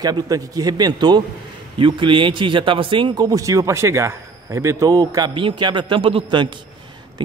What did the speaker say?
Que abre o tanque aqui rebentou e o cliente já estava sem combustível para chegar. Arrebentou o cabinho que abre a tampa do tanque. Tem